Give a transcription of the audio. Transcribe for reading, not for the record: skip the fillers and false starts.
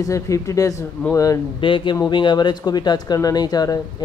इसे 50 days day के moving average को भी टच करना नहीं चाह रहा है।